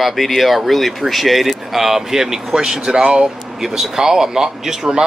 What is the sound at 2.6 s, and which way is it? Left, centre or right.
Speech, right.